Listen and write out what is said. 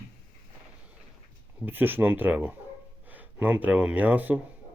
Бо це що нам треба? Нам треба м'ясо.